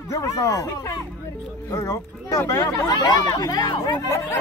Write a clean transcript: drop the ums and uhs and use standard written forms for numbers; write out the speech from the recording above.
Different song. There you go. Yeah, bam, boom, bam.